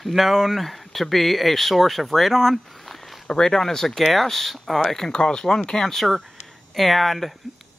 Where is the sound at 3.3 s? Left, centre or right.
Centre.